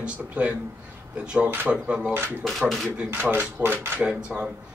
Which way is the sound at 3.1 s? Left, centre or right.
Right.